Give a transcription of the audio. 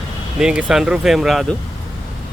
దీనికి sun roof ఏం రాదు.